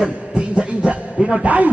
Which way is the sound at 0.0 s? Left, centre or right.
Right.